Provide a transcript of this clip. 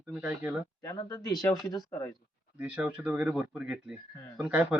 तुम्ही काय केलं? त्यानंतर देशी औषधच करायचो. देशी औषधं वगैरे भरपूर घेतली, पण काय फरक?